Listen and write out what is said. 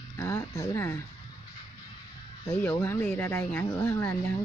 Đó, thử nè. Thử dụ hắn đi ra đây ngã ngửa hắn lên cho hắn.